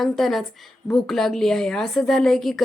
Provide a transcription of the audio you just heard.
सांगतानाच भूक लागली आहे. असं झालंय की.